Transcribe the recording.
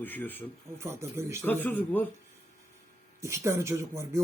Çalışıyorsun. Ufak tefek işler yapıyorum. Kaç çocuk var? İki tane çocuk var. Bir